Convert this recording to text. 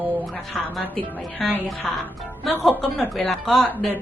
มงนะคะ มาติดไว้ให้ค่ะ เมื่อครบกำหนดเวลาก็เดิน